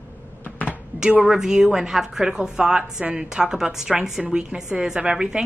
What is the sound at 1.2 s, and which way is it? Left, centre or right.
A woman's voice, centre.